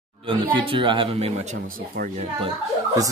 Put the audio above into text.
In the future, I haven't made my channel so far yet, but this